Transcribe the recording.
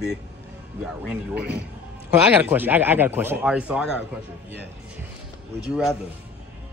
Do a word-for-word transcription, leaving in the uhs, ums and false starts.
We got Randy Orton. Hold on, I got a question. I got, I got a question. All right, so I got a question. Yeah. Would you rather